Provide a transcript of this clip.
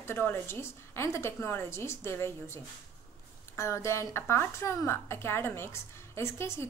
Methodologies and the technologies they were using. Then apart from academics, SKC.